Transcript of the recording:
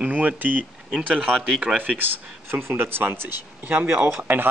Nur die Intel HD Graphics 520. Hier haben wir auch ein